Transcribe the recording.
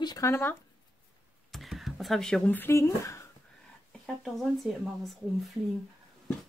Ich gerade mal. Was habe ich hier rumfliegen? Ich habe doch sonst hier immer was rumfliegen.